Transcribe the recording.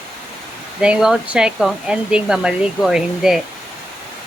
Then we'll check kung ending ba maligo or hindi.